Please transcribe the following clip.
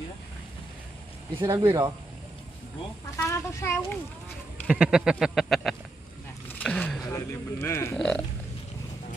Isinan piro? 400.000. Baleni meneh.